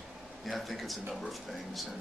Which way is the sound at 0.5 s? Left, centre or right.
Centre.